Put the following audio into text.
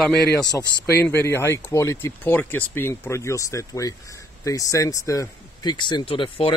Some areas of Spain, very high quality pork is being produced that way. They send the pigs into the forest.